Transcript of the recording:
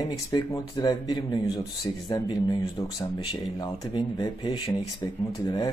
X-Pack Multidrive 1 milyon 138'den 1 milyon 195'e 56 bin ve Passion X-Pack Multidrive.